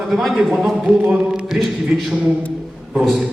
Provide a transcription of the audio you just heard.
Самоврядування, воно було трішки в іншому руслі.